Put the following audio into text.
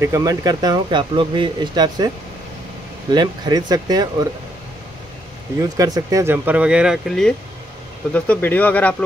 Recommend करता हूँ कि आप लोग भी इस टाइप से लैंप खरीद सकते हैं और यूज़ कर सकते हैं जंपर वगैरह के लिए। तो दोस्तों वीडियो अगर आप लोग